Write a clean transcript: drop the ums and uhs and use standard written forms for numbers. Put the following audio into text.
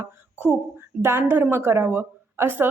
खूप दानधर्म करावं असं.